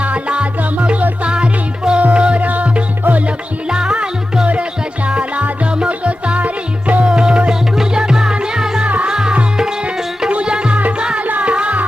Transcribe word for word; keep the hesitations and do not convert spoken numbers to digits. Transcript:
कशाला जमवतो सारी पोर, ओळखती लहान थोर, कशाला जमवतो सारी पोर. तुझ्या गाण्याला, तुझ्या नाचाला.